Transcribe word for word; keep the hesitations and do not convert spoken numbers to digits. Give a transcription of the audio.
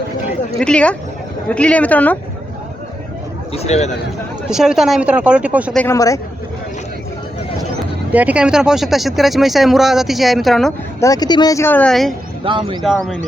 विकली का? विकलेली आहे मित्रांनो. तिसऱ्या वेळा. तिसऱ्या वितान आहे मित्रांनो. क्वालिटी पाहू शकता, एक नंबर आहे. त्या ठिकाणी मित्रांनो पाहू शकता, शेतकऱ्याची म्हैस आहे, मुरा जातीची आहे मित्रांनो. दादा, किती महिन्याची गाव आहे? दहा महिने. दहा महिने.